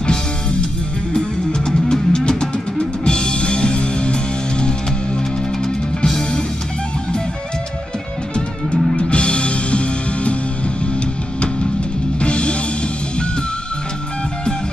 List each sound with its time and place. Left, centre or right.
1.1 s music: left
5.6 s music: centre
8.9 s music: left
12.2 s music: left